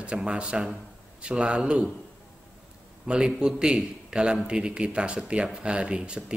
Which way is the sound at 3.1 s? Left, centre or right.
Centre.